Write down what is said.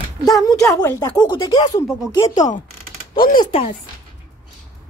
Das muchas vueltas, Cucu, ¿te quedas un poco quieto? ¿Dónde estás?